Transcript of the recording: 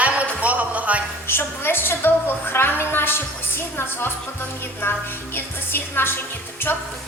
До Бога благання. Щоб ви ще довго в храмі наших усіх нас Господом єднали і усіх наших діточок тут.